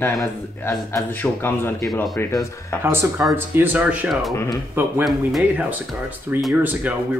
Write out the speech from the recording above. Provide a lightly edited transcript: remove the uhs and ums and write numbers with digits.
Time as the show comes on cable operators. House of Cards is our show, but when we made House of Cards 3 years ago, we